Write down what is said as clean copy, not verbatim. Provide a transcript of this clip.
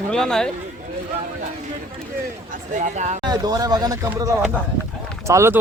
नाही. दोऱ्या बघा ना, कमरेला बांधा. चालत.